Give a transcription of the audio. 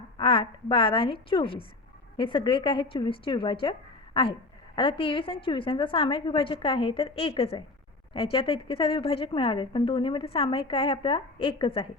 8, 12 आणि 24 हे सगळे काय आहेत? 24चे विभाजक आहेत. आता 23 आणि 24 यांचा सामायिक विभाजक काय आहे? तर एकच आहे. याचे आता इतके सारे विभाजक मिळाले, पण दोन्हीमध्ये सामायिक काय आहे आपला? एकच आहे.